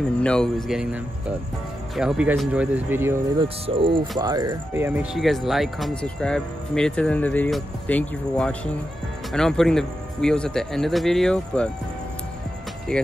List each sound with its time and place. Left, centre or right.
0.2 s speech: centre
2.0 s speech: centre
3.4 s speech: centre
12.9 s speech: centre